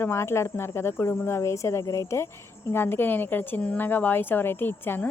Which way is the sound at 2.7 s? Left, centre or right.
Left.